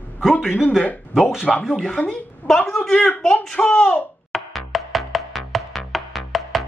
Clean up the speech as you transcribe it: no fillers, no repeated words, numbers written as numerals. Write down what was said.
그것도 있는데? 너 혹시 마비노기 하니? 마비노기 멈춰!